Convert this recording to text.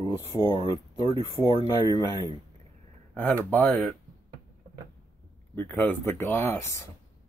It was for $34.99. I had to buy it because the glass.